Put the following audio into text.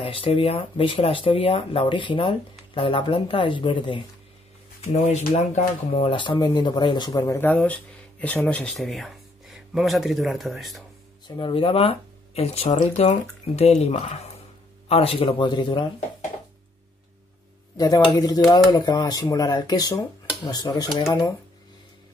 Stevia. Veis que la stevia, la original, la de la planta, es verde. No es blanca como la están vendiendo por ahí en los supermercados. Eso no es stevia. Vamos a triturar todo esto. Se me olvidaba el chorrito de lima. Ahora sí que lo puedo triturar. Ya tengo aquí triturado lo que va a simular al queso, nuestro queso vegano.